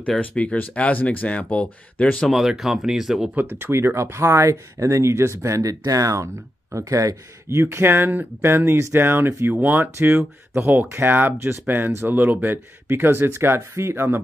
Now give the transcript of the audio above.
Airspeakers as an example. There's some other companies that will put the tweeter up high and then you just bend it down. Okay, you can bend these down if you want to. The whole cab just bends a little bit because it's got feet on the